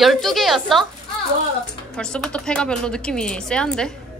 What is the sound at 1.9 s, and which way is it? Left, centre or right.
A woman's voice, centre.